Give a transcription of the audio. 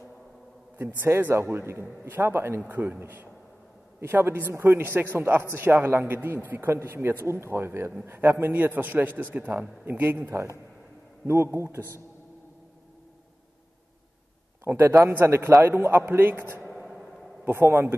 Dem Cäsar huldigen. Ich habe einen König. Ich habe diesem König 86 Jahre lang gedient. Wie könnte ich ihm jetzt untreu werden? Er hat mir nie etwas Schlechtes getan. Im Gegenteil, nur Gutes. Und der dann seine Kleidung ablegt, bevor man